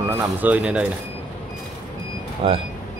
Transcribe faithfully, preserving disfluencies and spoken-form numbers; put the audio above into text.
Nó nằm rơi lên đây này. Đây.